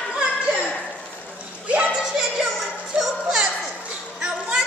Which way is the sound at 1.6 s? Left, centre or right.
Right.